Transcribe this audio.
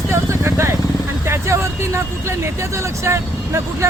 रस्त्यावरचा खड्डा आहे आणि त्याच्यावरती ना कुठल्या नेत्याचं लक्ष आहे ना कुठल्या.